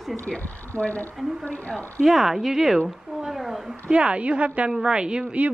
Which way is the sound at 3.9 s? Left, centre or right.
Right.